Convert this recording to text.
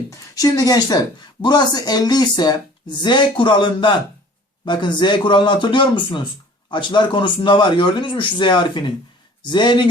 Şimdi gençler, burası 50 ise Z kuralından, bakın Z kuralını hatırlıyor musunuz? Açılar konusunda var. Gördünüz mü şu Z harfini? Z'nin